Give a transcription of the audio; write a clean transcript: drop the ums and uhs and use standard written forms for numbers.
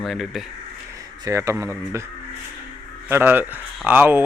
വേണ്ടിയിട്ട് ചേട്ടൻ വന്നിട്ടുണ്ട്. എടാ, ആ.